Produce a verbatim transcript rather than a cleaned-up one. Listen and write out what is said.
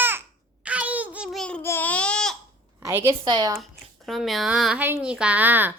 하이 집인데. 알겠어요. 그러면 하윤이가.